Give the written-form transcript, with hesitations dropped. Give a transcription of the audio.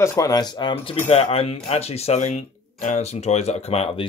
That's quite nice. To be fair, I'm actually selling some toys that have come out of these.